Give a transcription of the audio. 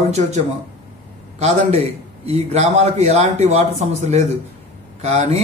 భావించవచ్చేమో. కాదండి, ఈ గ్రామాలకు ఎలాంటి వాటర్ సమస్య లేదు. కానీ.